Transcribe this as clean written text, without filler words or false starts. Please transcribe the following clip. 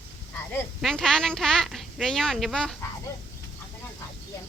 ถ่าเด้อ นั่งท้านั่งท้าได้ย้อนอยู่บ่ ถ่าเด้อเอาไปนั่นถ่าเตียง